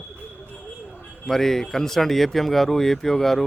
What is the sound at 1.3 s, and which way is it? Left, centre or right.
Speech, centre.